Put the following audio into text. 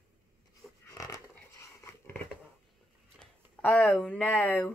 Oh no.